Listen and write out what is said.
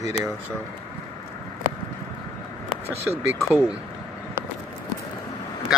Video, so that should be cool.